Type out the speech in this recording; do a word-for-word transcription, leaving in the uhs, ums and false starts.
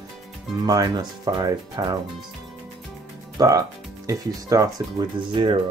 minus five pounds. But if you started with zero,